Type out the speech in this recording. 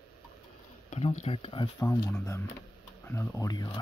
But I don't think I found one of them. Another audio.